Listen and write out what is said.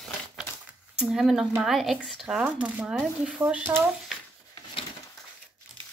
Dann haben wir nochmal extra, nochmal die Vorschau.